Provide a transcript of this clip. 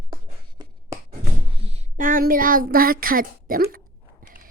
Ben biraz daha kattım.